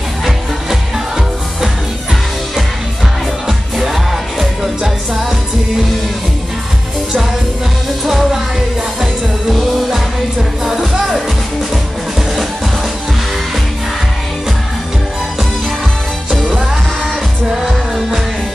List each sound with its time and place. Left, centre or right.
0.2 s music: centre
3.4 s music: centre
8.0 s music: centre